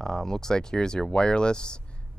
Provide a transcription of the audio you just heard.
Looks like here's your wireless.